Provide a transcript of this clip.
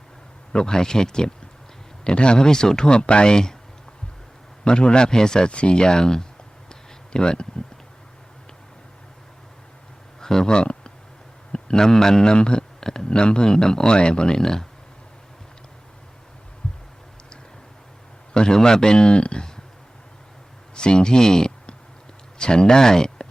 โรคภัยไข้เจ็บ แต่ถ้าพระภิกษุทั่วไป มัทุระเภสัชสี่อย่าง ที่ว่า คือพวก น้ำมันน้ำผึ้งน้ำอ้อยพวกนี้นะ ก็ถือว่าเป็น สิ่งที่ ฉันได้